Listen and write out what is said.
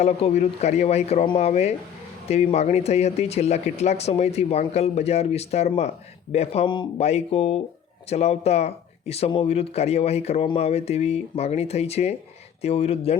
ચાલકો વિરુદ્ધ કાર્યવાહી કરવામાં આવે તેવી માગણી થઈ હતી. છેલ્લા કેટલાક સમયથી વાંકલ બજાર વિસ્તારમાં બેફામ બાઇકો ચલાવતા ઈસમો વિરુદ્ધ કાર્યવાહી કરવામાં આવે તેવી માગણી થઈ છે. તેઓ વિરુદ્ધ દંડ.